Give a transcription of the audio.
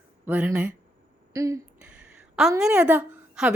വരണേ. അങ്ങനെ അതാ.